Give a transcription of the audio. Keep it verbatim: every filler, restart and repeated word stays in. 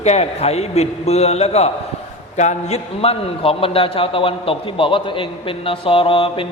แก้ไขบิดเบือนแล้วก็ การยึดมั่นของบรรดาชาวตะวันตกที่บอกว่าตัวเองเป็นนาซอรอเป็น